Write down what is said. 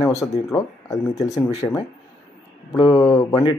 వస్తుంది దీంట్లో, అది మీకు తెలిసిన విషయమే. ఇప్పుడు బండి.